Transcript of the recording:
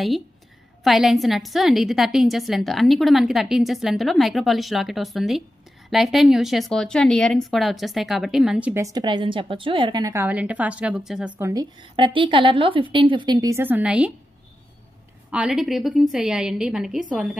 5 lines nuts and ఇది 30 inches length. అన్ని కూడా మనకి 30 ఇంచెస్ లెంత్లో micro polish locket వస్తుంది. Life time use చేసుకోవచ్చు and ear rings కూడా వచ్చేస్తాయి కాబట్టి మంచి బెస్ట్ ప్రైస్ అని చెప్పొచ్చు. ఎవరికైనా కావాలంటే ఫాస్ట్గా బుక్ చేసేసుకోండి. ప్రతి కలర్లో 15 15 పీసెస్ ఉన్నాయి. Already pre bookings అయ్యాయండి మనకి. సో అందుకని.